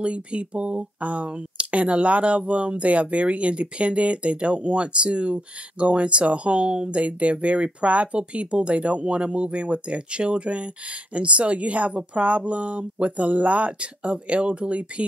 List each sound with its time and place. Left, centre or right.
0.0 s speech: right
7.0 s speech: right